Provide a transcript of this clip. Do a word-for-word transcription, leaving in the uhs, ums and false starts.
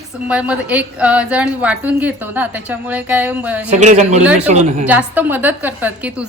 म- म- एक अ, जण वाटून घेतो ना, त्याच्यामुळे काय म- हे सगळेजण मिळून उलट मिसळून, हां. जास्त मदत करतात की तुझं.